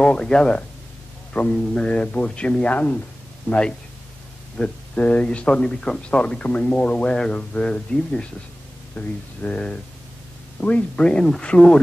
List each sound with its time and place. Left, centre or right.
0.0 s speech: centre